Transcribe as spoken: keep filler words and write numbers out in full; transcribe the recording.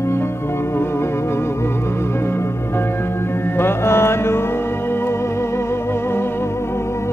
Ko paano?